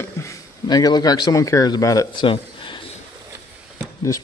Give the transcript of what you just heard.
Make it look like someone cares about it. So just